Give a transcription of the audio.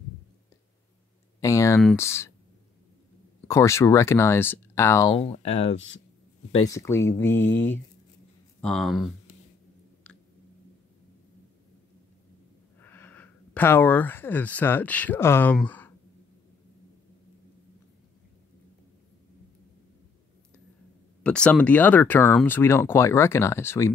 And of course, we recognize Al as basically the power as such. But some of the other terms we don't quite recognize. We